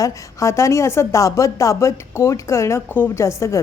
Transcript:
हाताने असं दाबत दाबत कोट करणं खूप जास्त गरजेचं.